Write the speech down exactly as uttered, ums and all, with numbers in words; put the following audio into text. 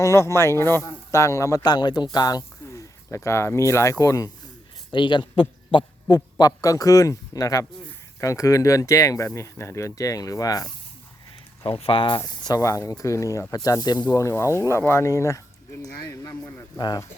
เนาะไม่เนาะตั้งเอามาตั้งไว้ตรงกลาง แล้วก็มีหลายคน ตีกันปุ๊บปับปุ๊บปับกลางคืนนะครับ กลางคืนเดือนแจ้งแบบนี้นะเดือนแจ้งหรือว่า ท้องฟ้าสว่างกลางคืนนี่พระจันทร์เต็มดวงนี่เอาละวานี้นะ เดินไงน้ำมัน อ่า